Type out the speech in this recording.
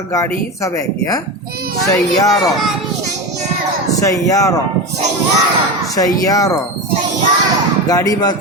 গাড়ি সব একই। হ্যাঁ, সাইয়ার, সাইয়ার, সাইয়ার, গাড়ি বা।